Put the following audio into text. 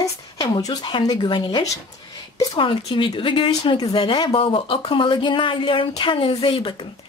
Hem ucuz hem de güvenilir. Bir sonraki videoda görüşmek üzere. Bol bol okumalı günler diliyorum. Kendinize iyi bakın.